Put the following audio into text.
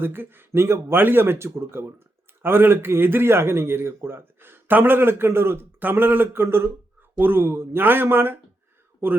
நீங்கள் வழி அமைச்சு கொடுக்க வேணும். அவர்களுக்கு எதிரியாக நீங்கள் இருக்கக்கூடாது. தமிழர்களுக்கென்று ஒரு நியாயமான ஒரு